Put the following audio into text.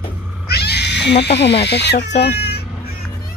Mất tao không mà rất rất rất.